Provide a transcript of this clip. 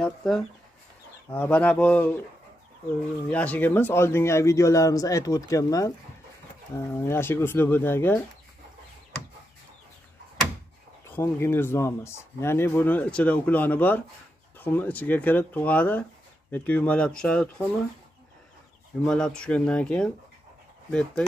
Mana bu yashigimiz, oldingi videolarimizda aytib o'tganman. Yashik uslubidagi tuxum gnezdomiz. Ya'ni buni ichida ukloni bor. Tuxumi ichiga kirib tug'adi. Bu yerga yumalab tushadi tuxumi. Yumalab tushgandan keyin bu yerda.